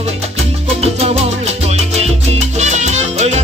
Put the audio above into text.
Y con tu sabor. Oigan el pico, oigan.